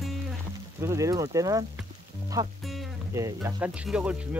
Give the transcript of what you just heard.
그래서 내려놓을 때는 탁, 예, 약간 충격을 주면.